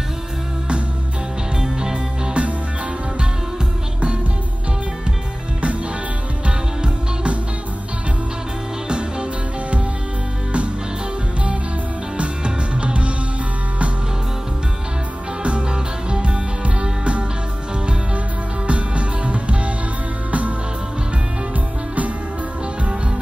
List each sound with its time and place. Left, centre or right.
1.6 s music: centre
6.4 s music: right
8.8 s music: right
12.2 s music: right
15.4 s music: right
18.7 s music: right